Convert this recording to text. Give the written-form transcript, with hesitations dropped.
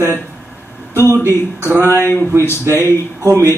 To the crime which they commit.